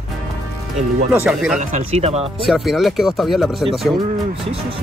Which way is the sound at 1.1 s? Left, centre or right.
Centre.